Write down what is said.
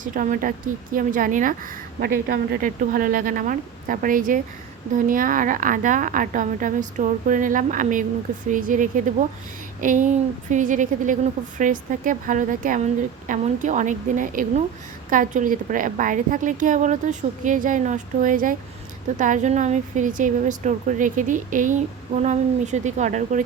Tomato কী কী আমি জানি না, বাট এই টমেটোটা একটু ভালো লাগে না আমার। তারপরে এই যে ধনিয়া আর আদা আর টমেটো আমি স্টোর করে নিলাম। আমি এগুলোকে ফ্রিজে রেখে দেবো। এই ফ্রিজে রেখে দিলে এগুলো খুব ফ্রেশ থাকে, ভালো থাকে, এমনকি অনেক দিনে এগুলো কাজ চলে যেতে পারে। বাইরে থাকলে কী হয় বলো তো, শুকিয়ে যায়, নষ্ট হয়ে যায়। তো তার জন্য আমি ফ্রিজে এইভাবে স্টোর করে রেখে দিই। এই কোনো আমি মিশো থেকে অর্ডার করে।